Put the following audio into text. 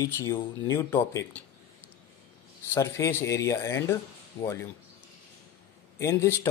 Teach you new topic, surface area and volume. In this